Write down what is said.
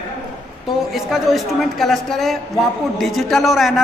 तो इसका जो इंस्ट्रूमेंट क्लस्टर है वो आपको डिजिटल और।